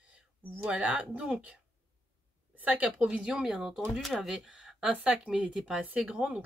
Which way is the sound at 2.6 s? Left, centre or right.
Right.